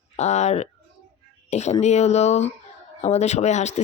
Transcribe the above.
আর এখান দিয়ে হলো আমাদের সবাই হাসতে।